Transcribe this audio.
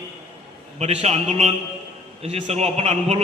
बरेचसे आंदोलन असे सर्व आपण अनुभवलो.